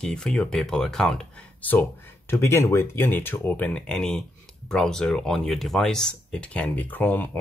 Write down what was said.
Key for your PayPal account. So to begin with, you need to open any browser on your device. It can be Chrome.